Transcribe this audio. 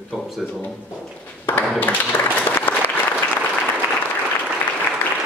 Top-Saison. Danke.